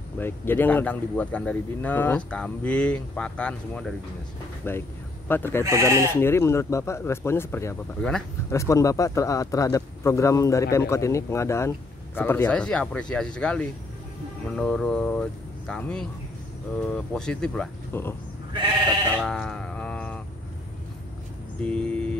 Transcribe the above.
Baik. Jadi yang kandang dibuatkan dari dinas, kambing, pakan semua dari dinas. Baik. Pak, terkait program ini sendiri menurut Bapak responnya seperti apa, Pak? Bagaimana? Respon Bapak terhadap program dari Pemkot ini pengadaan seperti apa? Kalau saya sih apresiasi sekali. Menurut kami positif lah. Tatkala di